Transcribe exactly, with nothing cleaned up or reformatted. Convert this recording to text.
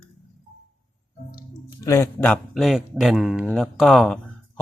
เลขดับเลขเด่นแล้วก็